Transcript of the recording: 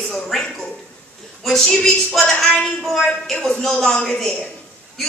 So wrinkled. When she reached for the ironing board, it was no longer there. You